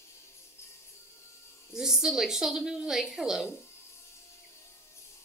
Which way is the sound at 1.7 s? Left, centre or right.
Centre.